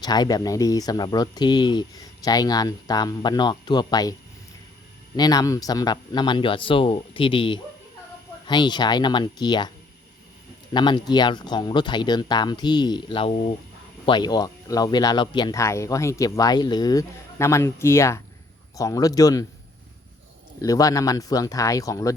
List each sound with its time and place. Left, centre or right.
0.0 s speech: centre
5.1 s speech: centre
10.8 s speech: centre
20.6 s speech: centre